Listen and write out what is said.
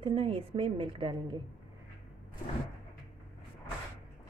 इतना ही इसमें मिल्क डालेंगे।